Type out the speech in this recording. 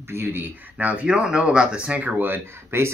Beauty. Now, if you don't know about the Sinkerwood, basically